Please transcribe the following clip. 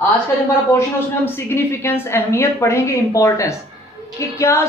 आज का जो हमारा पोर्शन है उसमें हम सिग्निफिकेंस, अहमियत पढ़ेंगे, इंपॉर्टेंस, कि क्या।